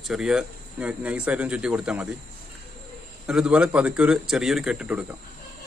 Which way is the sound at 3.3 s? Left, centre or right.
Centre.